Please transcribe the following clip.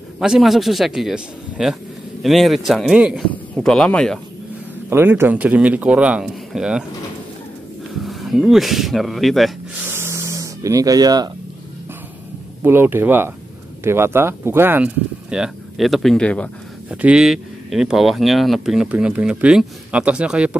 Masih masuk Suiseki guys ya. Ini Rijang, ini udah lama ya. Kalau ini udah menjadi milik orang ya. Wih, ngeri teh. Ini kayak Pulau Dewa, Dewata bukan ya, ya tebing dewa. Jadi ini bawahnya nebing, nebing, nebing, nebing, atasnya kayak.